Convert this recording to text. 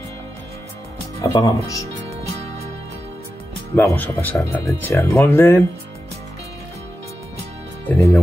Apagamos. Vamos a pasar la leche al molde, teniendo en